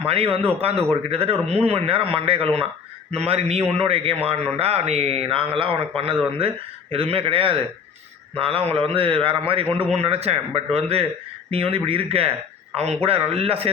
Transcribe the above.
மணி வந்து உட்காந்து ஒரு கிட்டத்தட்ட ஒரு 3 மணி நேரம் மண்டையை கழுவுனான். இந்த மாதிரி நீ உன்னோடைய கேம் ஆடணும்டா, நீ நாங்களாம் உனக்கு பண்ணது வந்து எதுவுமே கிடையாது, நான்லாம் உங்களை வந்து வேறு மாதிரி கொண்டு போகணும்னு நினச்சேன், பட் வந்து நீ வந்து இப்படி இருக்க, அவங்க கூட நல்லா சேர்ந்து.